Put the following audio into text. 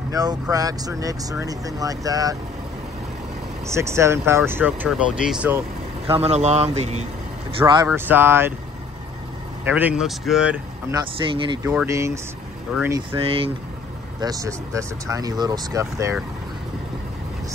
No cracks or nicks or anything like that. 6.7 Power Stroke turbo diesel coming along the driver's side. Everything looks good. I'm not seeing any door dings or anything. That's a tiny little scuff there.